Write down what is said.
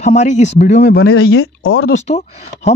हमारी इस वीडियो में बने रहिए। और दोस्तों हम